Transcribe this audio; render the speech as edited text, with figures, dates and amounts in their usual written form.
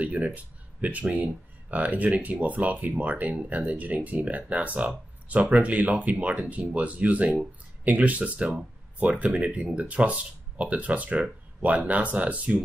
The units between engineering team of Lockheed Martin and the engineering team at NASA. So apparently Lockheed Martin team was using English system for communicating the thrust of the thruster, while NASA assumed